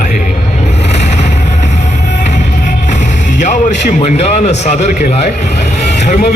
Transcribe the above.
आहे. यावर्षी मंडळानं सादर केलाय धर्म.